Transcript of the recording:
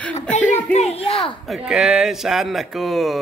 Okey, san aku.